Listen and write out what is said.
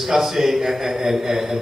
Discussing and